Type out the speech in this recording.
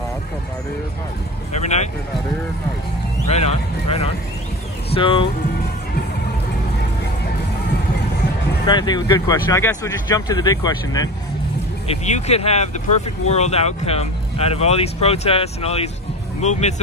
I come out every night. Every night? I've been out every night. Right on, right on. So, trying to think of a good question. I guess we'll just jump to the big question then. If you could have the perfect world outcome out of all these protests and all these movements